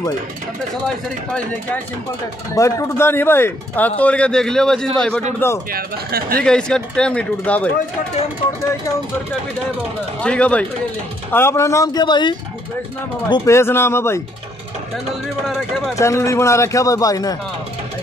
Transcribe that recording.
भाई। लेके आए सिंपल ट्रैक्टर। भाई टूटता नहीं भाई, आप तोड़ के देख लियो भाई, जिस भाई पर टूटता हो। ठीक है, इसका टाइम नहीं टूटता भाई। इसका टाइम तोड़ दे 5100 रुपया भी दे। ठीक है भाई। और अपना नाम क्या भाई? भूपेश नाम है। भूपेश नाम है भाई। चैनल भी बना रखे भाई। चैनल भी बना रखा भाई भाई ने। हाँ।